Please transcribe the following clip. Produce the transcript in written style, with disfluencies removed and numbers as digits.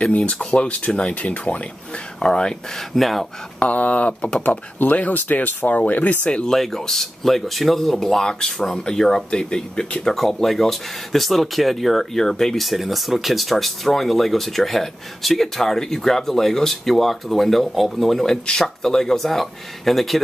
It means close to 1920. All right. Now, lejos de is far away. Everybody say Legos. Legos. You know the little blocks from Europe? They're called Legos. This little kid, you're babysitting. This little kid starts throwing the Legos at your head. So you get tired of it. You grab the Legos. You walk to the window, open the window, and chuck the Legos out. And the kid